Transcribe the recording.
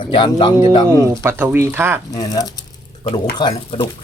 อาจารย์ดังจะดัง โอ้ปฐวีธาตุ นี่นะ กระดูกของข้านะกระดูก